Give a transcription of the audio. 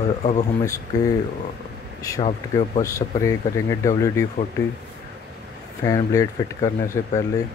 और अब हम इसके शाफ्ट के ऊपर स्प्रे करेंगे WD-40 fan blade fit करने से पहले।